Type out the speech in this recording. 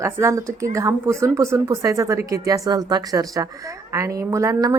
असं झालं होतं की घाम पुसून पुसून पुसायचा तरी किती, असं झालं होतं अक्षरशः. आणि मुलांना.